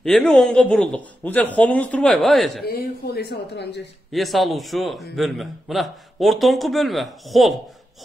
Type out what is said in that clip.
Эми оңго бурулдук. Бул жер холуңуз турбайбы, а, эже? Холл, эс ала турган жер. Эс алуучу бөлмө. Мына ортоңку бөлмө, холл.